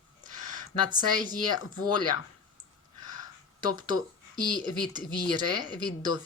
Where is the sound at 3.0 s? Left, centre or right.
Centre.